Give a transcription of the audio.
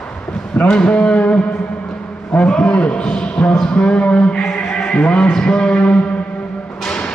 No ball, off pitch, +4, last ball.